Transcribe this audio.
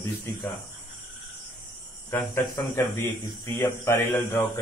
BC का construction कर दिए कि CF parallel draw.